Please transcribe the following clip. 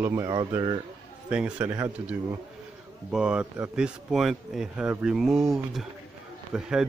Of my other things that I had to do, but at this point I have removed the head.